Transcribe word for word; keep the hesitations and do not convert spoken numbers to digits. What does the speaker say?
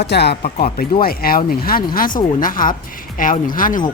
จะประกอบไปด้วย แอล หนึ่งห้าหนึ่งห้าศูนย์ นะครับ แอล หนึ่งห้าหนึ่งหก